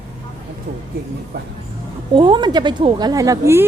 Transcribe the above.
มันถูกจริงหรือเปล่า โอ้มันจะไปถูกอะไรล่ะพี่